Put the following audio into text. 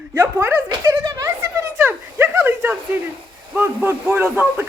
Ya Poyraz, bir kere de ben süpüreceğim. Yakalayacağım seni. Bak bak, Poyraz aldı.